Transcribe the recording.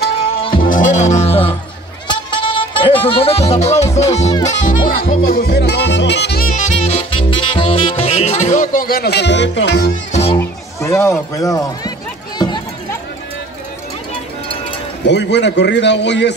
Buena monta. Esos bonitos aplausos para compa Agustín Alonso. Y quedó con ganas el torito. Cuidado, cuidado. Muy buena corrida hoy es.